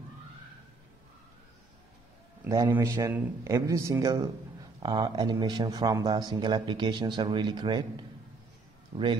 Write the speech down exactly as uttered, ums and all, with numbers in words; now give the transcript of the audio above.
The animation, every single uh, animation from the single applications are really great, really.